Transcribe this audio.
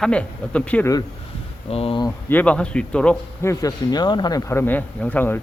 참해 어떤 피해를 예방할 수 있도록 해주셨으면 하는 바람에 영상을.